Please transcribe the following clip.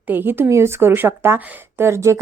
तेही तुम्ही यूज करू शकता. तर जे